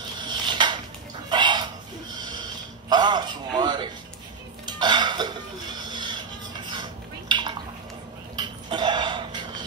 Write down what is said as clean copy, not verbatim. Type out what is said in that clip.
Ah, su madre.